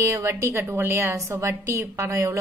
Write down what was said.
வட்டி கட்டுவோம் இல்லையா? ஸோ வட்டி பணம் எவ்வளோ?